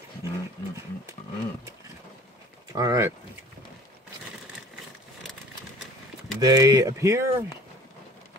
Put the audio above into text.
All right. They appear